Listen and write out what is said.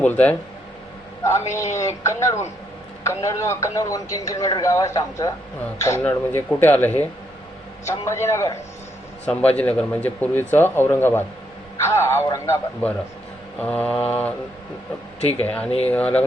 बोलताय? आम्ही कन्नडहून 3 किलोमीटर गाव असतं आमचं. हां, कन्नड म्हणजे कुठे आलं हे? संभाजीनगर. संभाजीनगर म्हणजे पूर्वीचं औरंगाबाद. हा, औरंगाबाद. बरं, ठीक आहे. आणि लग्न.